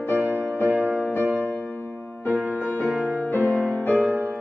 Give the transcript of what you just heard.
(no speech)